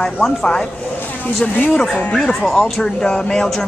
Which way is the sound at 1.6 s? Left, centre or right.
Centre.